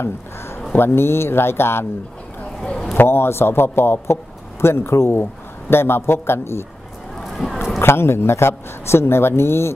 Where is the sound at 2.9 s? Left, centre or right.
Left.